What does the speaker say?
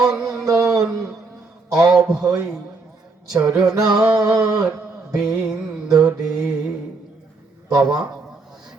বন্দন অভয় চরণার বিন্দনে। বাবা।